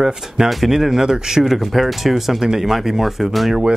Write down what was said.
Now, if you needed another shoe to compare it to, something that you might be more familiar with,